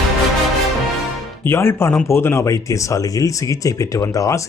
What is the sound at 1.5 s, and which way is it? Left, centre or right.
Speech, left.